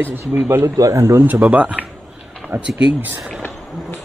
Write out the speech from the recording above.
Si Boy Balod andun sa baba. At si Kigs.